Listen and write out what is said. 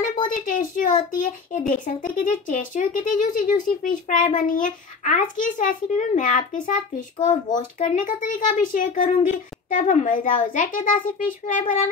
बहुत ही टेस्टी होती है। ये देख सकते हैं कितनी टेस्टी और कितनी juicy juicy fish fry बनी है। आज की इस रेसिपी में मैं आपके साथ फिश को वॉश करने का तरीका भी शेयर करूंगी। तब हम मज़ेदार और ज़ायकेदार से फिश फ्राई बनाना।